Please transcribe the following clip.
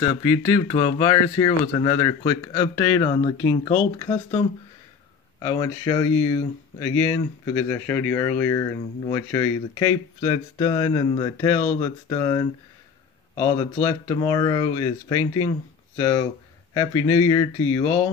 What's up YouTube, 12 Virus here with another quick update on the King Cold custom. I want to show you again, because I showed you earlier, and I want to show you the cape that's done and the tail that's done. All that's left tomorrow is painting. So, Happy New Year to you all.